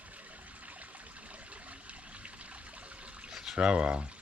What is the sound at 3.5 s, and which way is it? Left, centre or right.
Speech, right.